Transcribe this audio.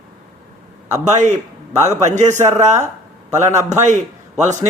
అబ్బాయి బాగా పనిచేశారా, పలానా అబ్బాయి వాళ్ళ.